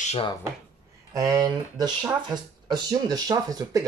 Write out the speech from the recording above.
Shaft, and the shaft has, assume the shaft has to take